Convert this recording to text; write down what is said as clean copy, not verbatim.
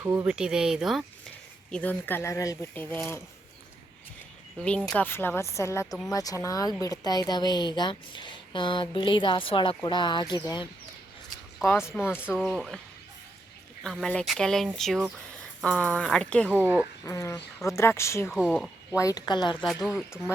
ಹೂ ಬಿಟ್ಟಿದೆ ಇದು. ಇದೊಂದು ಕಲರಲ್ಲಿ ಬಿಟ್ಟಿದೆ. ವಿಂಕ ಫ್ಲವರ್ಸ್ ಎಲ್ಲ ತುಂಬ ಚೆನ್ನಾಗಿ ಬಿಡ್ತಾ ಇದ್ದಾವೆ ಈಗ. ಬಿಳಿ ದಾಸವಾಳ ಕೂಡ ಆಗಿದೆ. ಕಾಸ್ಮೋಸು, ಆಮೇಲೆ ಕೆಲೆಂಚು, ಅಡಿಕೆ ಹೂವು, ರುದ್ರಾಕ್ಷಿ ಹೂವು ವೈಟ್ ಕಲರ್ದು, ಅದು ತುಂಬ.